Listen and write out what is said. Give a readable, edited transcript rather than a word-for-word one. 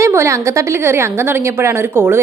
അതേപോലെ അങ്കത്തട്ടിൽ കയറി അംഗം തുടങ്ങിയപ്പോഴാണ് ഒരു കോള്.